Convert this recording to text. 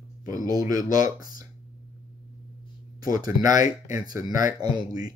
But Loaded Lux for tonight and tonight only.